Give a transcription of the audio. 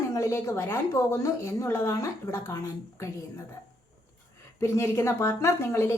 നിങ്ങളിലേക്ക് വരാൻ പോകുന്നു എന്നുള്ളതാണ് ഇവിടെ കാണാൻ കഴിയുന്നത്. പിരിഞ്ഞിരിക്കുന്ന പാർട്ട്ണർ നിങ്ങളിലേക്ക്.